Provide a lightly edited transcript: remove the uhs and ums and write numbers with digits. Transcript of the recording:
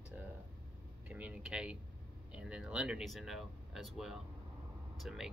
to communicate, and then the lender needs to know as well to make.